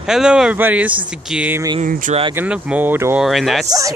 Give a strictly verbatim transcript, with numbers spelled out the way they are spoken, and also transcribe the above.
Hello everybody, this is the Gaming Dragon of Mordor, and that's